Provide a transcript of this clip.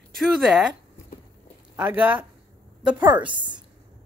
To that, I got the purse.